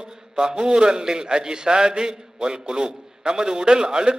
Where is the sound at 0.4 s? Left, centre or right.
Right.